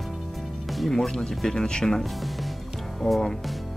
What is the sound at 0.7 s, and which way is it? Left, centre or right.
Music, centre.